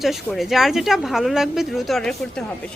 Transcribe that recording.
করে। যার যেটা ভালো লাগবে দ্রুত অর্ডার করতে হবে।